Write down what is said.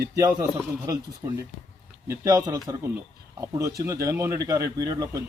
నిత్యావసర సరుకుల ధరలు చూసుకోండి. నిత్యావసర సరుకుల్లో అప్పుడు వచ్చిన జగన్మోహన్ రెడ్డి గారి పీరియడ్లో.